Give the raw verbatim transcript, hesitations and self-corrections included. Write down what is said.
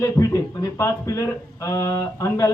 Fit आहे, पण हे पाच पिलर अनबॅलन्स.